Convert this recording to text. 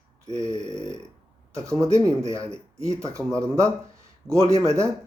takımı demeyeyim de yani iyi takımlarından gol yemeden.